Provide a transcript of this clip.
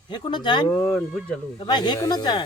হে কোনে যায়? বুঝ জালু। ভাই, হে কোনে যায়?